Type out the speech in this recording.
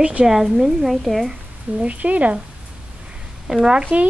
There's Jasmine right there, and there's Jada. And Rocky.